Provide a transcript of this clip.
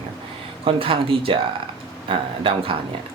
ค่อนข้างที่จะ ดาวอังคารเนี่ย